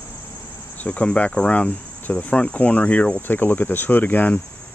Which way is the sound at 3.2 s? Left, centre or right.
Left.